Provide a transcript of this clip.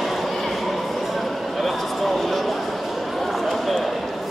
Avertissement.